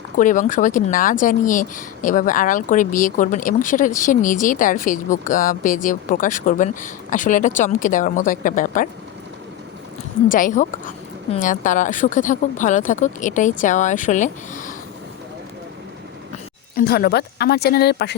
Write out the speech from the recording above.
করে এবং সবাইকে না জানিয়ে এভাবে আড়াল করে বিয়ে করবেন এবং সেটা সে নিজেই তার ফেসবুক পেজে প্রকাশ করবেন, আসলে এটা চমকে দেওয়ার মতো একটা ব্যাপার। যাই হোক, তারা সুখে থাকুক, ভালো থাকুক, এটাই চাওয়া আসলে। ধন্যবাদ আমার চ্যানেলের পাশে।